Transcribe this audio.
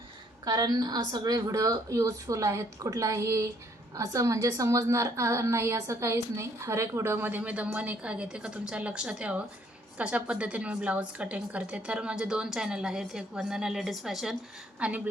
कारण सगळे video useful आहेत. कुठलाही असं म्हणजे समजणार नाही असं काहीच नाही. हर एक व्हिडिओमध्ये मी दमणी का घेते का तुमच्या लक्षात यावं कशा पद्धतीने मी ब्लाऊज कटिंग करते. तर माझे दोन चॅनल आहेत, एक वंदना लेडीज फॅशन आणि.